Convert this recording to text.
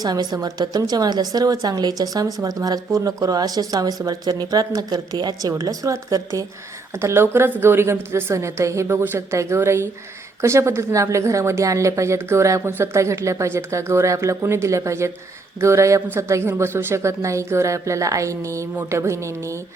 स्वामी समर्थ. तुमच्या मनातल्या सर्व चांगल्या इच्छा स्वामी समर्थ महाराज पूर्ण करो असे स्वामी समर्थ चरणी प्रार्थना करते. आजच्या व्हिडिओला सुरुवात करते. आता लवकरच गौरी गणपतीचा सण येत आहे. हे बघू शकताय, गौराई कशा पद्धतीने आपल्या घरामध्ये आणल्या पाहिजेत, गौराई आपण स्वतः घेतल्या पाहिजेत का, गौराई आपल्याला कोणी दिल्या पाहिजेत. गौराई आपण स्वतः घेऊन बसवू शकत नाही. गौराई आपल्याला आईने, मोठ्या बहिणींनी.